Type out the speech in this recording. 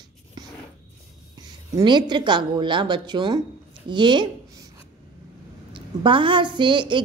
नेत्र का गोला बच्चों ये बाहर से एक।